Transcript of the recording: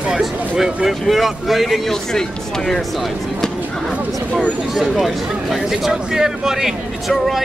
We're upgrading your seats to ringside, so you can all come up as far as you so wish. Thanks, It's okay, everybody. It's all right.